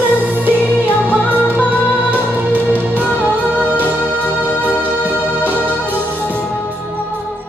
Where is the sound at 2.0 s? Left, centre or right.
Right.